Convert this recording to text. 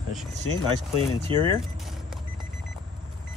As you can see, nice clean interior.